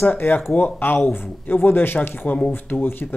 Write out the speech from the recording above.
É a cor alvo. Eu vou deixar aqui com a Move Tool aqui.